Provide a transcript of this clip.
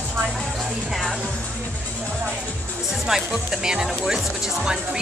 We have, this is my book, The Man in the Woods, which has won 3